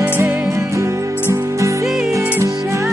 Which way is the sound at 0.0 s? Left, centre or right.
Right.